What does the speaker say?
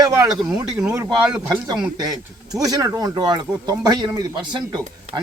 వాళ్లకు 100కి 100 పాళ్ళు ఫలితం ఉంటే చూసినటువంటి వాళ్లకు 98%